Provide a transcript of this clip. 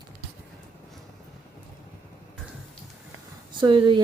So ಇದು.